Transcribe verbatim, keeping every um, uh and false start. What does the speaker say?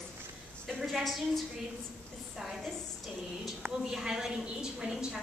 The projection screens beside the stage will be highlighting each winning chess.